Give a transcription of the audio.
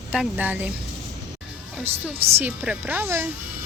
Так далі. Ось тут всі приправи.